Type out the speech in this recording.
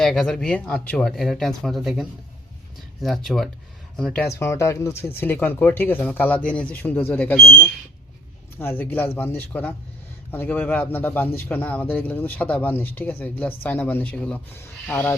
1000 VA 800 watt. এটা ট্রান্সফর্মারটা দেখেন, 800 watt. আমরা ট্রান্সফর্মারটা কিন্তু সিলিকন করে, ঠিক আছে, আমরা কালার দিয়ে নিয়েছি সৌন্দর্য দেখার জন্য। আর যে গ্লাস বার্নিশ করা, অনেকে ভাবে আপনারা বার্নিশ করে না, আমাদের এগুলো কিন্তু সাদা বার্নিশ, ঠিক আছে, glass China varnish এগুলো। আর